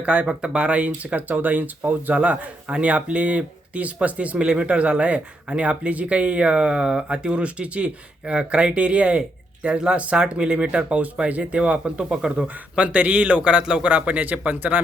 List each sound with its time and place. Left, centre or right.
0.0 s speech: right